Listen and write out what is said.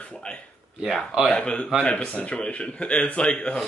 Fly. Yeah. Oh yeah. Type of situation. It's like, oh.